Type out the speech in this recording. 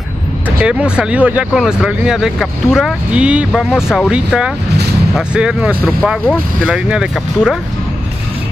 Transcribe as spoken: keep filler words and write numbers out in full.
Hemos salido ya con nuestra línea de captura y vamos ahorita a hacer nuestro pago de la línea de captura.